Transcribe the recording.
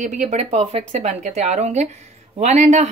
ये भी ये बड़े परफेक्ट से बन के तैयार होंगे। 1.5।